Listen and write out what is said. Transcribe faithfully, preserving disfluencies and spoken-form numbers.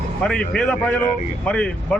మరి పేద ప్రజలు మరి.